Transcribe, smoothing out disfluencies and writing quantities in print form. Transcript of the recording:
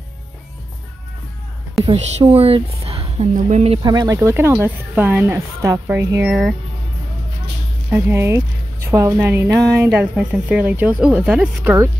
For shorts in the women department, like look at all this fun stuff right here. Okay, $12.99. That is by Sincerely Jules. Oh, is that a skirt?